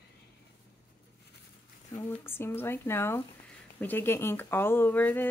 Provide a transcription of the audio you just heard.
So it seems like no. We did get ink all over